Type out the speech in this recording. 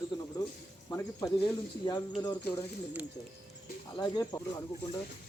జరుగుతున్నప్పుడు మనకి 10,000 నుంచి 50,000 వరకు ఇవ్వడానికి నిర్ణయించారు. అలాగే అప్పుడు అనుకోకుండా.